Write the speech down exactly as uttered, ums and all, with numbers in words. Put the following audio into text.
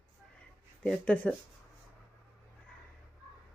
ते तसं.